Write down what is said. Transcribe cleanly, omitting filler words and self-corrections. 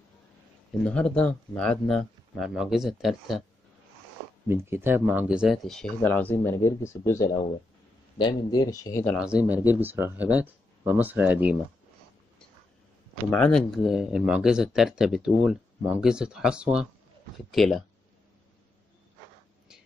النهاردة معادنا مع المعجزة الثالثة من كتاب معجزات الشهيد العظيم مارجرجس الجزء الأول، ده من دير الشهيد العظيم مارجرجس الراهبات بمصر القديمة. ومعانا المعجزة الثالثة بتقول معجزة حصوة في الكلى.